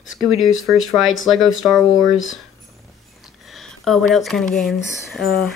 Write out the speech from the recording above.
Scooby-Doo's First Frights, Lego Star Wars. What else kind of games?